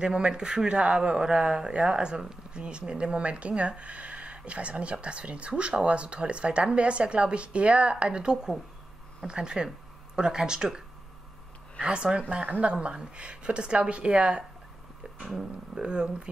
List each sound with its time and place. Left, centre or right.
0.0 s speech: right
11.8 s speech: right
15.7 s speech: right